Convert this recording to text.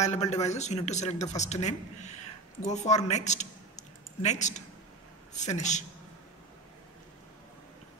Available devices, you need to select the first name, go for next, next, finish.